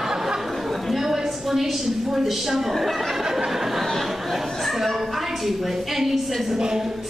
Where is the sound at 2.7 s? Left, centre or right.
Centre.